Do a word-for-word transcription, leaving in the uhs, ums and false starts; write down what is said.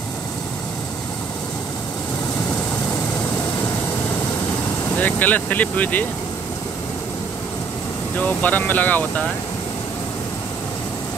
एक clutch slip हुई थी जो बरम में लगा होता है।